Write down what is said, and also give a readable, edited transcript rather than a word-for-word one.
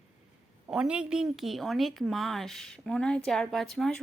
অনেক দিন কি অনেক মাস, মনে হয় 4-5 মাস।